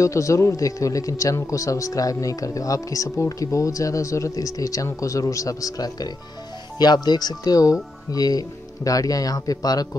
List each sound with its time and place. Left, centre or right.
0.0 s speech: left